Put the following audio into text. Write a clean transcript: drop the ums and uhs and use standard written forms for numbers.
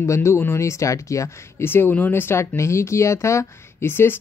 बंधु उन्होंने स्टार्ट किया। इसे उन्होंने स्टार्ट नहीं किया था, इसे।